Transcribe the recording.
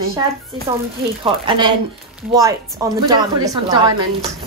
Sheds is on peacock, and then white on the diamond. We're going to call this on diamond.